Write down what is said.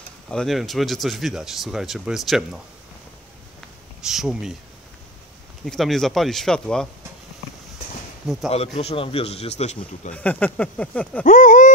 Ale nie wiem, czy będzie coś widać, słuchajcie, bo jest ciemno. Szumi. Nikt nam nie zapali światła. No tak. Ale proszę nam wierzyć, jesteśmy tutaj.